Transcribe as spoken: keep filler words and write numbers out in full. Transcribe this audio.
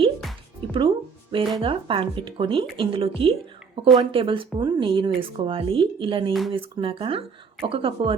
ఇప్పుడు వేరేగా పాన్ పెట్టుకొని ఇందులోకి ఒక one table spoon నెయ్యిని వేసుకోవాలి. ఇలా నెయ్యిని వేసుకున్నాక ఒక కప్పు.